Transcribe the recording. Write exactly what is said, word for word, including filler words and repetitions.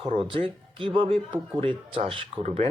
খরচে কিভাবে পুকুরে চাষ করবেন।